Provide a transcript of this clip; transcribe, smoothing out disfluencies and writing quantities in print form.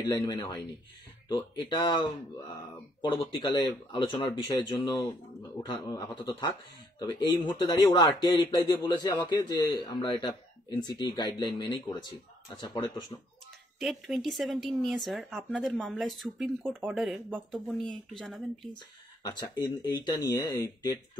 Guideline মেনে হয়নি। তো এটা পরবর্তীকালে আলোচনার বিষয়ের জন্য ওঠা আপাতত থাক। তবে এই মুহূর্তে দাঁড়িয়ে ওরা আরটিআই রিপ্লাই দিয়ে বলেছে আমাকে যে আমরা এটা এনসিটিই গাইডলাইন মেনেই করেছি। আচ্ছা, পরের প্রশ্ন। টেট 2017 নিয়ে স্যার, আপনাদের মামলায় সুপ্রিম কোর্ট অর্ডারের বক্তব্য নিয়ে একটু জানাবেন প্লিজ। আচ্ছা, এইটা নিয়ে, এই টেট।